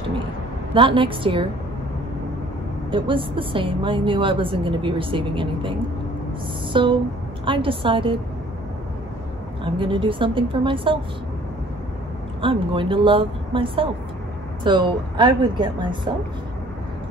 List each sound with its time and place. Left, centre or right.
0.7 s a woman's voice: centre
2.9 s a woman's voice: centre
9.7 s a woman's voice: centre
12.4 s a woman's voice: centre